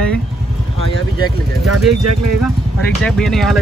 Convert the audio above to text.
हाँ, यहाँ भी जैक लग जाएगा। यहाँ भी एक जैक लगेगा और एक जैक भैया ने यहाँ।